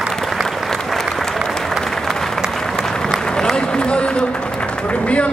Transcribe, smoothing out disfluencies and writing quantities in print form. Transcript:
And I can tell you that we're going to be on